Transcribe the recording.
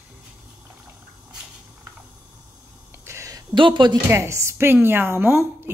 Dopodiché spegniamo.